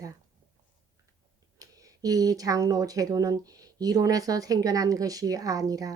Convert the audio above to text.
이 장로 제도는 이론에서 생겨난 것이 아니라.